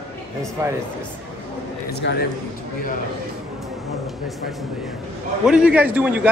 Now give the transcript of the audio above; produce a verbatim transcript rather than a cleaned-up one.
This fight is, is it's got everything to be uh, one of the best fights of the year. What did you guys do when you got